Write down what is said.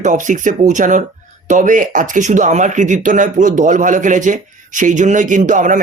Top সিক্সে পৌঁছানোর। তবে আজকে শুধু আমার কৃতিত্ব নয়, পুরো দল ভালো খেলেছে, সেই জন্যই কিন্তু আমরা।